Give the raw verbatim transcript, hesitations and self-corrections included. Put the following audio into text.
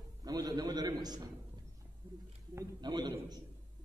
Nemoj da, nemoj da rimuješ. Nemoj da rimuješ.